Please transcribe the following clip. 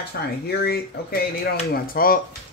Trying to hear it, okay? They don't even want to talk.